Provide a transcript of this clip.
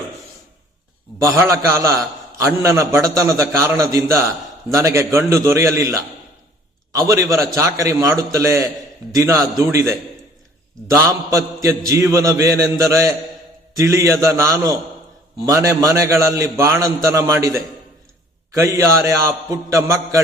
ಬಹಳ ಕಾಲ ಅಣ್ಣನ ಬಡತನದ ಕಾರಣದಿಂದ ನನಗೆ ಗಂಡು ದೊರೆಯಲಿಲ್ಲ. ಅವರಿವರ ಚಾಕರಿ ಮಾಡುತ್ತಲೇ ದಿನ ದೂಡಿದೆ. ದಾಂಪತ್ಯ ಜೀವನವೇನೆಂದರೆ ತಿಳಿಯದ ನಾನು ಮನೆ ಮನೆಗಳಲ್ಲಿ ಬಾಣಂತನ ಮಾಡಿದೆ. ಕೈಯಾರೆ ಆ ಪುಟ್ಟ ಮಕ್ಕಳ.